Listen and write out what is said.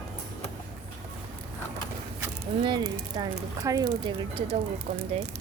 오늘 일단 루카리오 덱을 뜯어볼 건데.